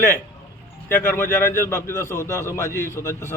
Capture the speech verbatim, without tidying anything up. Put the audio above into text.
त्या कर्मचाऱ्यांच्याच बाबतीत असं होतं, असं माझी स्वतःच्या.